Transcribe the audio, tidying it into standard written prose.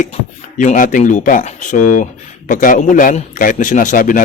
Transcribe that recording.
Yung ating lupa. So, pagka umulan, kahit na sinasabi natin